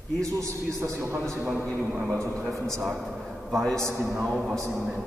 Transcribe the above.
Jesus, wie es das Johannesevangelium einmal so treffend sagt, weiß genau, was im Menschen